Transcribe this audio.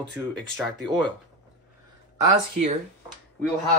To extract the oil. As here, we will have